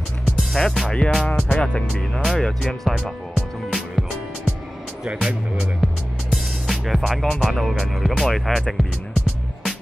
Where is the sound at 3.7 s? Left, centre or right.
Centre.